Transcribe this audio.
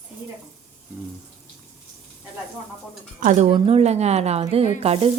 சீரகம் எல்லாத்தையும் ஒன்றா போட்டு. அது ஒன்றும் இல்லைங்க, நான் வந்து கடுகு.